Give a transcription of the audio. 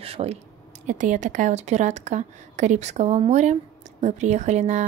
Большой. Это я такая вот пиратка Карибского моря. Мы приехали на